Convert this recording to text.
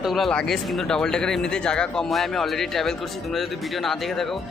এতগুলো লাগেজ, কিন্তু ডাবল ডেকারে এমনিতেই জায়গা কম হয়। আমি অলরেডি ট্রাভেল করছি, তোমরা যদি ভিডিও না দেখে থাকো।